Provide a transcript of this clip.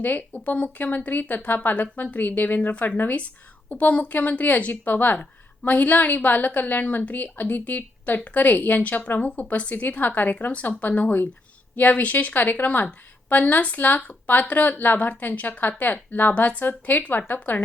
उपमुख्यमंत्री तथा पालकमंत्री देवेंद्र फडणवीस, उपमुख्यमंत्री अजित पवार, महिला आणि बालकल्याण मंत्री अदिती तटकरे यांच्या प्रमुख उपस्थितीत हा कार्यक्रम संपन्न होईल. या विशेष कार्यक्रमात 50 लाख पात्र लाभार्थ्यांच्या खात्यात लाभाचं थेट वाटप करण्यात.